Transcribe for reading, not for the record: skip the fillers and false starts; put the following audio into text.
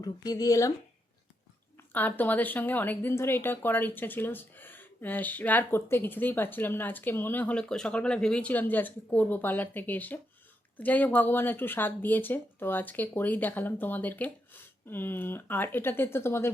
ঢুকিয়ে দিয়ে এলাম। আর তোমাদের সঙ্গে অনেক দিন ধরে এটা করার ইচ্ছা ছিল, শেয়ার করতে কিছুতেই পারছিলাম না। আজকে মনে হলো, সকালবেলা ভেবেইছিলাম যে আজকে করবো পার্লার থেকে এসে। তো যাই হোক, ভগবান একটু সাথ দিয়েছে, তো আজকে করেই দেখালাম তোমাদেরকে। আর এটাতে তো তোমাদের।